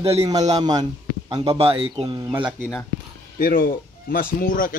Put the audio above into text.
Madaling malaman ang babae kung malaki na. Pero mas mura.